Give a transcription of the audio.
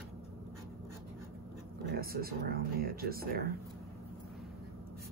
Grasses around the edges there.